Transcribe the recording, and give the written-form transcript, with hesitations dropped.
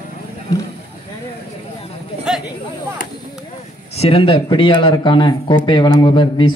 சிறந்த பிடியாளருக்கான கோப்பையை வழங்குபவர் வி.